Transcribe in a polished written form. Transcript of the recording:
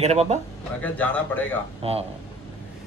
कह रहे पापा? मैं क्या जाना पड़ेगा। हाँ।